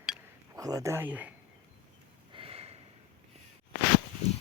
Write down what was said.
Вкладаю.